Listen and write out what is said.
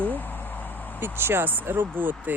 Під час роботи.